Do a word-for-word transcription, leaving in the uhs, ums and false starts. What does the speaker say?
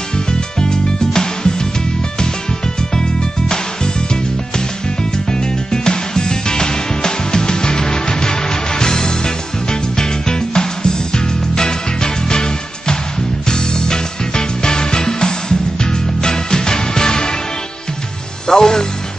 Taong.